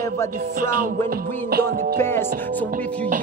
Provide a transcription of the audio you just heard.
Ever the frown when wind on the pass. So if you